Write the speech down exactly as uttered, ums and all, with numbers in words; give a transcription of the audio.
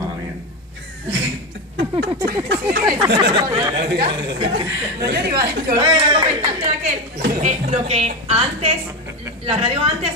Mía. Sí, no, yo iba, yo lo que iba a comentar era que eh, lo que antes, la radio antes.